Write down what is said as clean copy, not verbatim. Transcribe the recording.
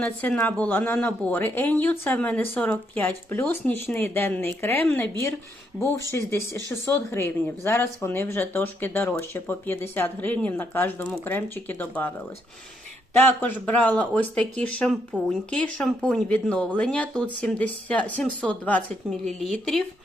Ціна була на набори Енью, це в мене 45 плюс, нічний денний крем, набір був 60, 600 гривнів. Зараз вони вже трошки дорожче, по 50 гривнів на кожному кремчикі додавалось. Також брала ось такі шампуньки, шампунь відновлення, тут 70, 720 мл.